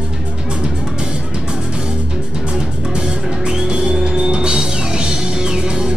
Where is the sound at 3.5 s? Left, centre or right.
Right.